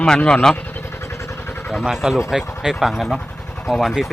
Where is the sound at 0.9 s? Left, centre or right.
Left.